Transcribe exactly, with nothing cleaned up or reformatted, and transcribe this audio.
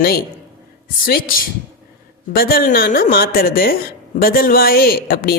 ஸ்விட்ச் பதல்னானா மாற்றுறது, பதல்வாயே அப்படி.